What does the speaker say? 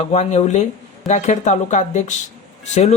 भगवान येवले, गंगाखेड तालुका अध्यक्ष सेलू.